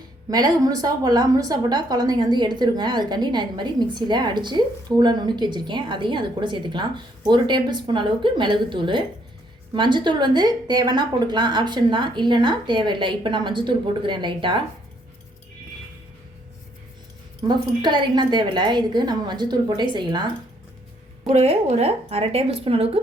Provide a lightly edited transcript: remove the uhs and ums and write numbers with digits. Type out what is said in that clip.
மிளகு முழுசாக போடலாம். முழுசாக போட்டால் குழந்தைங்க வந்து எடுத்துருங்க. அதுக்காண்டி நான் இந்த மாதிரி மிக்சியில் அடித்து தூளாக நுணுக்கி வச்சுருக்கேன். அதையும் அது கூட சேர்த்துக்கலாம். 1 டேபிள் ஸ்பூன் அளவுக்கு மிளகுத்தூள். மஞ்சத்தூள் வந்து தேவைன்னா போட்டுக்கலாம், ஆப்ஷன் தான். இல்லைன்னா தேவையில்லை. இப்போ நான் மஞ்சத்தூள் போட்டுக்கிறேன் லைட்டாக. ரொம்ப ஃபுட் கலரிங்லாம் தேவையில்லை, இதுக்கு நம்ம மஞ்சத்தூள் போட்டே செய்யலாம். கூடவே ஒரு அரை டேபிள் ஸ்பூன் அளவுக்கு.